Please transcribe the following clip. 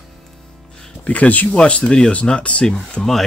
Because you watch the videos not to see the mic.